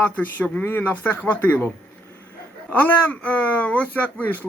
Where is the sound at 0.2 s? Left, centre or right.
Left.